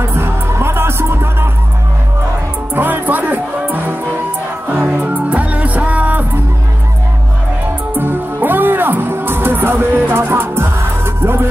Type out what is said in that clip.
Man a shoot and a point for the Tell. Oh, you know, this a way that.